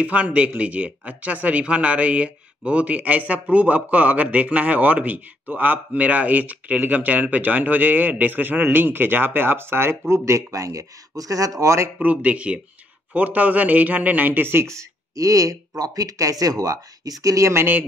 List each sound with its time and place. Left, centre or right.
0.0 s speech: right
12.0 s speech: right
15.1 s speech: right
15.8 s speech: right
17.2 s speech: right